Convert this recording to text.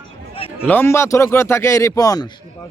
লম্বা থ্রো করে থাকে রিপন।